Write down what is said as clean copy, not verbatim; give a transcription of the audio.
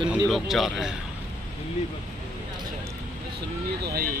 हम लोग जा रहे हैं। सुन्नी तो है ही।